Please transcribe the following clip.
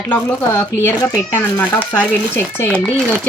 క్యాటలాగ్లో క్లియర్గా పెట్టాను అనమాట, ఒకసారి వెళ్ళి చెక్ చేయండి. ఇది వచ్చి.